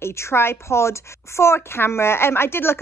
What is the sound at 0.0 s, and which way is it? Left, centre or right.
A woman's voice, left.